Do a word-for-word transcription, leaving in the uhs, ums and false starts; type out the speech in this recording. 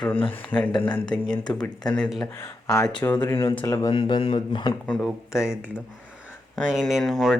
ನನ್ನ ಗಂಡ ನನ್ನ ತಂಗಿ ಅಂತೂ ಬಿಡ್ತಾನೆ ಇರಲಿಲ್ಲ. ಆಚೆ ಹೋದರೂ ಇನ್ನೊಂದು ಸಲ ಬಂದು ಬಂದು ಮುದ್ದು ಮಾಡ್ಕೊಂಡು ಹೋಗ್ತಾಯಿದ್ಲು. ಇನ್ನೇನು ಹೊರಟು.